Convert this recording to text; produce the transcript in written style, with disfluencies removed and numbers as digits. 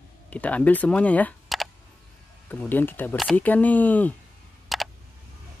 Kita ambil semuanya ya. Kemudian kita bersihkan nih.